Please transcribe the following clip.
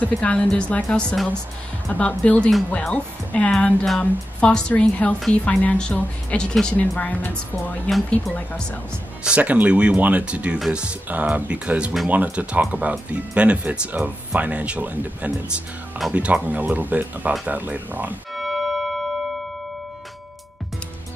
Pacific Islanders like ourselves about building wealth and fostering healthy financial education environments for young people like ourselves. Secondly, we wanted to do this because we wanted to talk about the benefits of financial independence. I'll be talking a little bit about that later on.